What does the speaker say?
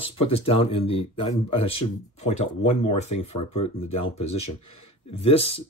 Let's put this down in the, I should point out one more thing before I put it in the down position. This